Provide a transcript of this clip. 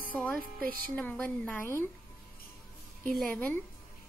Solve question number 9, 11.